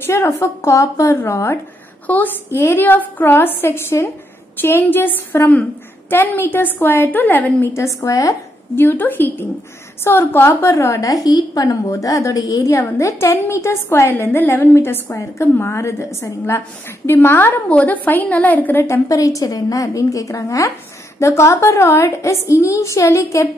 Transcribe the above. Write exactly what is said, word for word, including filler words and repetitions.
Of a copper rod whose area of cross section changes from ten meter square to eleven meter square due to heating. So ஒரு copper ராடை heat பண்ணும்போது அதோட area வந்து ten metre ஸ்கொயர்லேருந்து eleven metre ஸ்கொயருக்கு மாறுது, சரிங்களா? இப்படி மாறும்போது ஃபைனலாக இருக்கிற டெம்பரேச்சர் என்ன அப்படின்னு கேட்குறாங்க. The copper rod is initially kept.